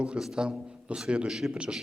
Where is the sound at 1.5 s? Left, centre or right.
Centre.